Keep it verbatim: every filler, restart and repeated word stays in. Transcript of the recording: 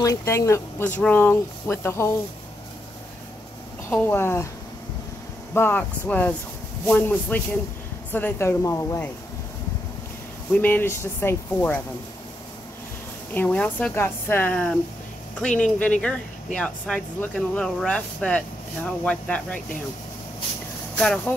Only thing that was wrong with the whole, whole uh, box was one was leaking, so they threw them all away. We managed to save four of them. And we also got some cleaning vinegar. The outside's looking a little rough, but I'll wipe that right down. Got a whole